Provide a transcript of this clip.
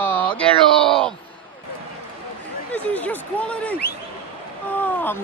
Oh, get off! This is just quality. Oh, I'm